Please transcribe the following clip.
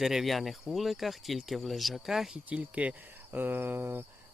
Дерев'яних вуликах, тільки в лежаках і тільки.